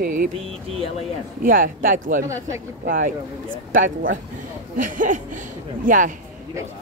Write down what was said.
B-E-D-L-A-M. Yeah, Bedlam. Like, it's Bedlam. Yeah.